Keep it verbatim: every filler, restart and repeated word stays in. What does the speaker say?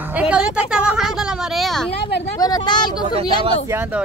Es que ahorita está bajando la marea. Mira, ¿verdad? Bueno, está algo subiendo. Está vaciando.